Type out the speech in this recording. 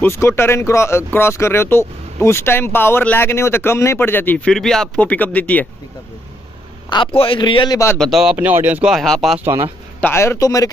उसको turn cross कर रहे हो तो उस time power lag नहीं होता, कम नहीं पड़ जाती, फिर भी आपको पिकअप देती है। पिकअप देती है। आपको एक रियली बात बताओ अपने ऑडियंस को, यहाँ पास तो आना, टायर तो मेरे।